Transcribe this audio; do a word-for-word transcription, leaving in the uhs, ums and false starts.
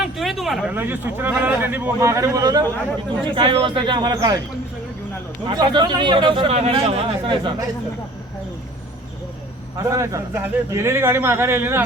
सांगतोय तुम्हाला. त्यांना जी सूचना मिळाली, त्यांनी बो- माघारी बोलवलं की तुमची काय व्यवस्था आहे ते आम्हाला कळाली. आता जर तुम्ही बोलत असाल माघारी जावा, असं नाही चालणार. असं नाही चालणार. गेलेली गाडी माघारी आली ना.